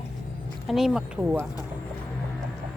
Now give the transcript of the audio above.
อันนี้หมักถั่วค่ะ